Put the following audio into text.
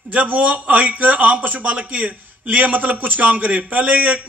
जब वो एक आम पशुपालक के लिए मतलब कुछ काम करे। पहले ये